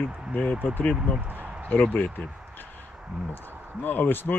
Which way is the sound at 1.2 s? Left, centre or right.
Right.